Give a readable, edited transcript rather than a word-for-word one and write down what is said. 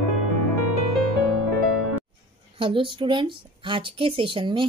Hello students, आज के session में।